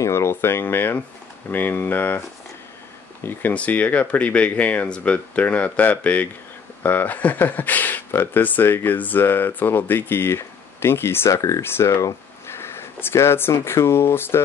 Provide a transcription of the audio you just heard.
Little thing, man. I mean, you can see I got pretty big hands, but they're not that big. But this thing is, it's a little dinky, dinky sucker. So it's got some cool stuff.